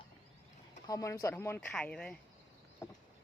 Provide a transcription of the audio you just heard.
ฮอร์โมนนมสดฮอร์โมนไข่ไป